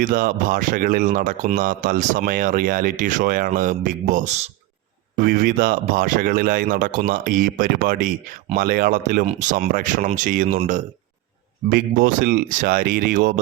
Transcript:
വിവിധ ഭാഷകളിൽ നടക്കുന്ന തത്സമയ റിയാലിറ്റി ഷോയാണ് ബിഗ് ബോസ്. വിവിധ ഭാഷകളിലായി നടക്കുന്ന ഈ പരിപാടി മലയാളത്തിലും സംപ്രേക്ഷണം ചെയ്യുന്നുണ്ട്. ബിഗ് ബോസിൽ ശാരീരികോപ.